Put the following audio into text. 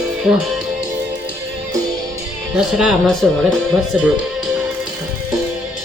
โอ้ ลาซาด้ามาส่งวัสดุ